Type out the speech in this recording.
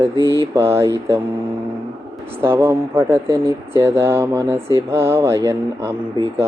ప్రదీపాయితం. స్తవం పఠతి నిత్యదా మనసి భావయన్ అంబికా.